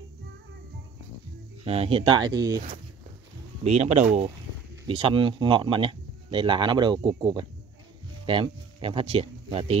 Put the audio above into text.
Hiện tại thì bí nó bắt đầu bị xoăn ngọn bạn nhé. Đây lá nó bắt đầu cụp cụp rồi, kém phát triển và tí.